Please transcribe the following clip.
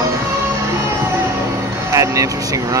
Had an interesting run.